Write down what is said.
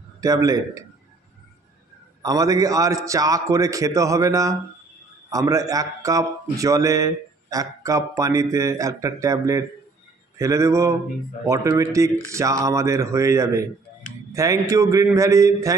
Tablet. আমাদেরকে আর চা করে খেতে হবে না। আমরা এক কাপ জলে, এক কাপ পানিতে একটা ট্যাবলেট ফেলে দেবো, অটোমেটিক চা আমাদের হয়ে যাবে। Thank you Green Valley. Thank.